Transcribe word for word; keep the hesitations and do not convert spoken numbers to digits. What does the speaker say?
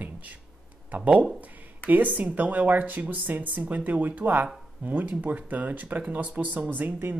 Tá bom? Esse, então, é o artigo cento e cinquenta e oito A, muito importante para que nós possamos entender.